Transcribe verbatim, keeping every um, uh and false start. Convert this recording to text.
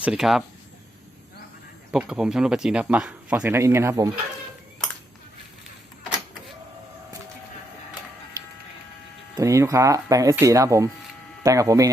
สวัสดีครับ พบกับผมช่องรูปประจีนครับ มาฟังเสียง line-in กันครับผม ตัวนี้ลูกค้าแปลง เอส สี่ นะครับผม แปลงกับผมเอง.